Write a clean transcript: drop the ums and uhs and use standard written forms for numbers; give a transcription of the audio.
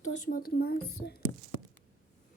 Açmadım ben size.